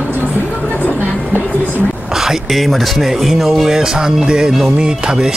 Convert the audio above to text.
はい、今ですね、井上さんで飲み食べ。